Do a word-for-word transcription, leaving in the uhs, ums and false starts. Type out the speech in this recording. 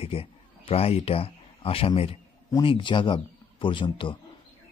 থেকে প্রায় এটা আসামের অনেক জায়গা পর্যন্ত।